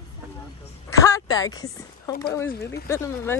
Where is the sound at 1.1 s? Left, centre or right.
Centre.